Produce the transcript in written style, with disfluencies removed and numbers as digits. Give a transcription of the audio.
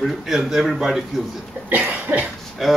And everybody feels it.